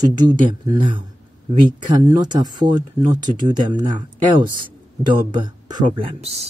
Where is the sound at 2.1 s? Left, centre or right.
Centre.